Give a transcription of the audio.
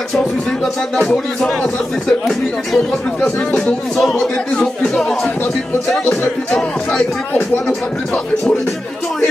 Accent fusé d'un anabolisant, pas un système pourri, il faudra plus qu'un filtre d'horizon, loin des maisons puissants, les chiffres peut-être très puissant. Ça explique pourquoi le rap n'est pas fait pour les débutants.